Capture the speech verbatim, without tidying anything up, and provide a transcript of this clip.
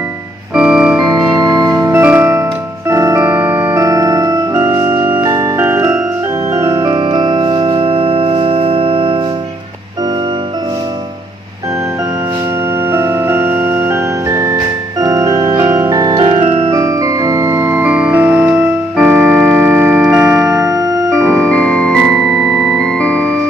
(no speech)